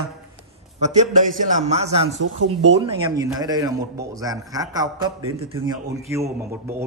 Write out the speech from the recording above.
Và tiếp đây sẽ là mã dàn số 04. Anh em nhìn thấy đây là một bộ dàn khá cao cấp đến từ thương hiệu Onkyo, mà một bộ.